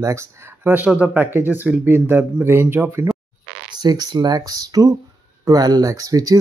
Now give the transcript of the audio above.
Lakhs. Rest of the packages will be in the range of 6 lakhs to 12 lakhs, which is